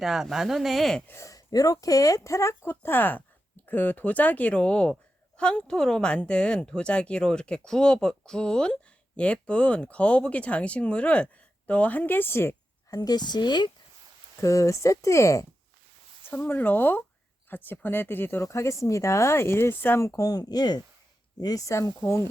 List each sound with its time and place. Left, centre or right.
0.0 s speech: centre
1.0 s speech: left
1.3 s speech: left
13.0 s speech: left
14.4 s speech: left
16.5 s speech: left
20.0 s speech: left
21.4 s speech: left